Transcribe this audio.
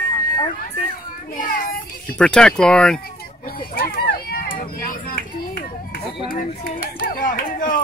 Arctic Mix. You protect, Lauren. What's it taste like? Good.